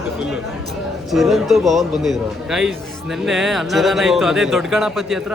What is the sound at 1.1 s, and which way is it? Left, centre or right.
A man's voice, centre.